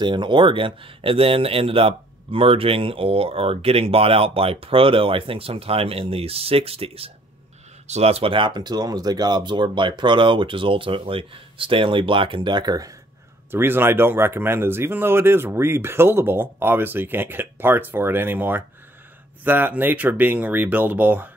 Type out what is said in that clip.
In Oregon, and then ended up merging or getting bought out by Proto, I think sometime in the 60s. So that's what happened to them, is they got absorbed by Proto, which is ultimately Stanley Black & Decker. The reason I don't recommend is, even though it is rebuildable, obviously you can't get parts for it anymore, that nature being rebuildable,